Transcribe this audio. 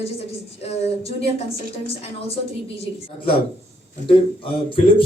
That is junior consultants and also 3 PGDs. Cath lab అంటే Philips.